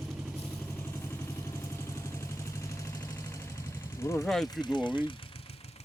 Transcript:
Врожай чудовий.